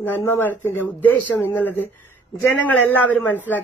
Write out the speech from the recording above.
നന്മ മരത്തിന്റെ ഉദ്ദേശം എന്നുള്ളത് ജനങ്ങളെല്ലാവരും മനസ്സിലാക്കി.